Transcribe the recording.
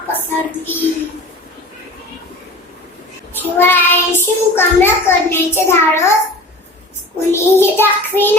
पसरली. शिवरायांशी मुकाबला करण्याचे धाडस कुणीही दाखवेना.